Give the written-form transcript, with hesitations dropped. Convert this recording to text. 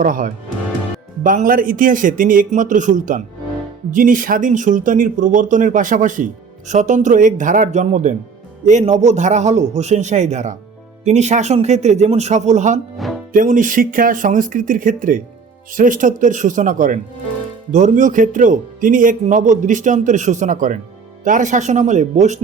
করা হয়। বাংলার ইতিহাসে তিনি একমাত্র সুলতান যিনি স্বাধীন সুলতানির প্রবর্তনের পাশাপাশি স্বতন্ত্র এক ধারার জন্ম দেন। এ নবধারা হল হোসেনশাহী ধারা। তিনি শাসন ক্ষেত্রে যেমন সফল হন, তেমনি শিক্ষা সংস্কৃতির ক্ষেত্রে শ্রেষ্ঠত্বের সূচনা করেন। ধর্মীয় ক্ষেত্রেও তিনি এক নব দৃষ্টান্তের সূচনা করেন। তার শাসনামলে বৈষ্ণব।